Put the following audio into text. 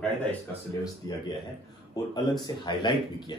बाकायदा इसका सिलेबस दिया गया है और अलग से हाईलाइट भी किया।